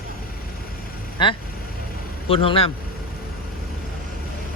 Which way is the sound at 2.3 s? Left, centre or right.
Left.